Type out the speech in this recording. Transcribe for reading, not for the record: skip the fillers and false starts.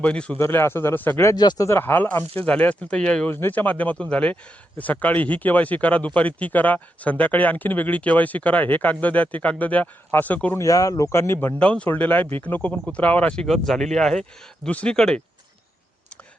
बहिणी सुधारल्या, असं झालं. सगळ्यात जास्त जर हाल आमचे झाले असतील तर या योजनेच्या माध्यमातून झाले. सकाळी ही KYC करा, दुपारी ती करा, संध्याकाळी आणखीन वेगळी KYC करा, हे कागद द्या, ते कागद द्या, असं करून या लोकांनी भंडावून सोडलेलं आहे. भीक नको पण कुत्रावर अशी गत झालेली आहे. दुसरीकडे.